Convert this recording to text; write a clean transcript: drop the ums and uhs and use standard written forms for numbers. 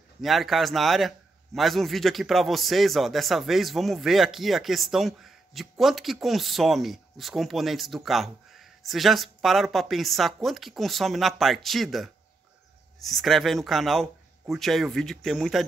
Niari Cars na área, mais um vídeo aqui para vocês, ó. Dessa vez vamos ver aqui a questão de quanto que consome os componentes do carro. Vocês já pararam para pensar quanto que consome na partida? Se inscreve aí no canal, curte aí o vídeo que tem muita